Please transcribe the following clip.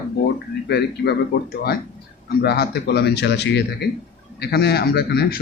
Board repairing কীভাবে করতে হয় আমরা হাতে কলমে ইনশাআল্লাহ শিখিয়ে থাকি। এখানে আমরা।